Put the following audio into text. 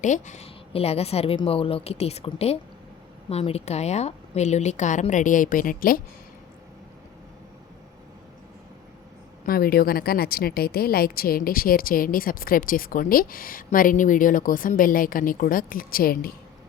ఇలాగ సర్వింగ్ బౌల్లోకి తీసుకుంటే మామిడికాయ వెల్లుల్లి కారం రెడీ అయిపోయినట్లే. మా వీడియో కనుక నచ్చినట్టయితే లైక్ చేయండి, షేర్ చేయండి, సబ్స్క్రైబ్ చేసుకోండి. మరిన్ని వీడియోల కోసం బెల్ ఐకాన్ని కూడా క్లిక్ చేయండి.